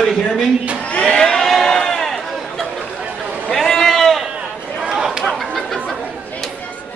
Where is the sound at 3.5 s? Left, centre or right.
Centre.